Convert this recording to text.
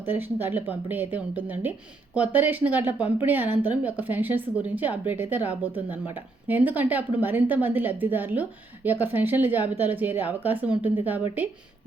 కొత్త రేషన్ కార్డుల పంపిణీ అయితే ఉంటుందండి. కొత్త రేషన్ కార్డుల పంపిణీ అనంతరం ఈ యొక్క పెన్షన్స్ గురించి అప్డేట్ అయితే రాబోతుందన్నమాట. ఎందుకంటే అప్పుడు మరింత మంది లబ్ధిదారులు ఈ యొక్క పెన్షన్ల జాబితాలో చేరే అవకాశం ఉంటుంది కాబట్టి.